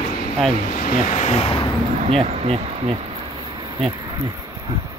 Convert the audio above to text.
Aj, nie, nie, nie, nie, nie, nie, nie.